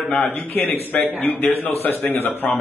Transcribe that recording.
Nah, you can't expect you. There's no such thing as a promise.